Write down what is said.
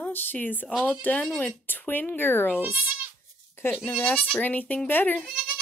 She's all done with twin girls. Couldn't have asked for anything better.